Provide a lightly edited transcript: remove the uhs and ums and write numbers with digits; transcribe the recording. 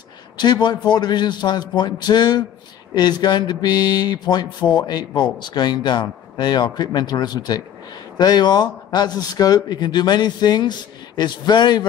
2.4 divisions times 0.2 is going to be 0.48 volts going down. There you are, quick mental arithmetic. There you are, that's a scope. You can do many things. It's very, very